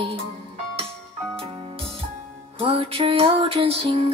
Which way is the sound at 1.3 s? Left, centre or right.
Right.